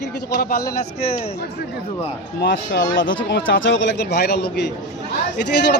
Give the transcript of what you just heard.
কিছু করা পারলেন আজকে? মাশাআল্লাহ। দর্শক, আমার চাচাও একজন ভাইরাল লোকই। এই যে এই জোড়া।